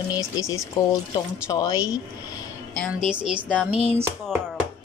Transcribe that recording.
This is called tungchoy, and this is the minced pork.